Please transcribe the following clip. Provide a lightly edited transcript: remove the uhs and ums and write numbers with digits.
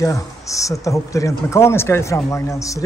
Sätta ihop det rent mekaniska i framvagnen. Så det